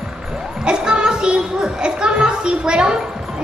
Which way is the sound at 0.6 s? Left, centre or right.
Right.